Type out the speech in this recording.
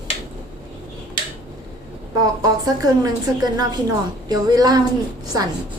ปอกออกสักครึ่งหนึ่งสักเกินเนาะพี่น้อง เดี๋ยวเวลามันสั่น